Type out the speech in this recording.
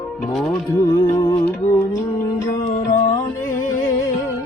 মধু গুঞ্জরণে।